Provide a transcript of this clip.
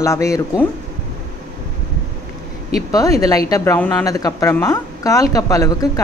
நல்லாவே இருக்கும். இப்போ இது லைட்டாக ப்ரௌன் ஆனதுக்கப்புறமா 1/4 கப் அளவுக்கு.